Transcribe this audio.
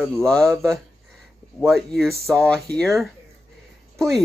Love what you saw here, please.